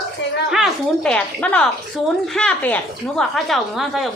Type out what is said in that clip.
508มันออก058หนูบอกเขาเจ้าหนูว่าเขาเจ้า